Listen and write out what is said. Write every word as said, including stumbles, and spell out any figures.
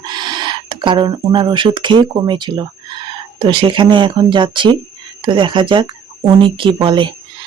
কারণ ওনার ওষুধ খেয়ে কমেছিল। তো সেখানে এখন যাচ্ছি, তো দেখা যাক উনি কি বলে।